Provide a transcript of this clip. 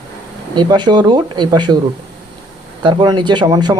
এই পাশেও রুট, এই পাশেও রুট, তারপরে নিচে সমান সমান।